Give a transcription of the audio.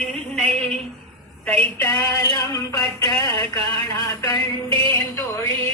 என்னை கைத்தலம் பற்ற காணா கண்டேன் தோழி.